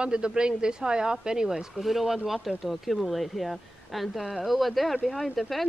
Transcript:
Wanted to bring this high up anyways, because we don't want water to accumulate here. And over there behind the fence.